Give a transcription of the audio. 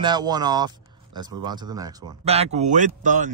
That one off. Let's move on to the next one. Back with the